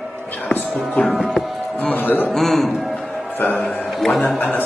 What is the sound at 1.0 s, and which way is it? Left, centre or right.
Music, centre.